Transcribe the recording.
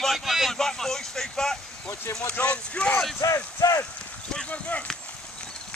Stay back, boys, stay back. Watch him, watch him. Go, 10, 10.